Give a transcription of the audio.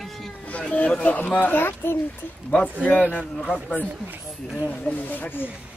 بطيان نغطس.